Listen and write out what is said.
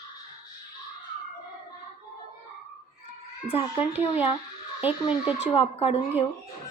झाकण ठेवूया, 1 मिनिटाची वाफ काढून घेऊ.